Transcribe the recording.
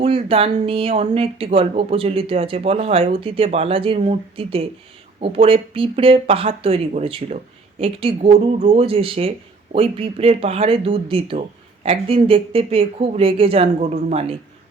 ফুলদান নিয়ে অন্য একটি গল্প প্রচলিত আছে। বলা হয়, অতীতে বালাজির মূর্তিতে উপরে পিঁপড়ে পাহাড় তৈরি করেছিল। একটি গরু রোজ এসে ওই পিঁপড়ের পাহাড়ে দুধ দিত। একদিন দেখতে পেয়ে খুব রেগে যান গরুর মালিক।